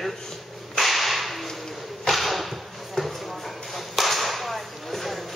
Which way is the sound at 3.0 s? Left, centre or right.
Centre.